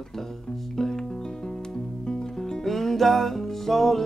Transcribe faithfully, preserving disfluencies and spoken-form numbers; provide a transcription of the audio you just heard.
Late. And that's all.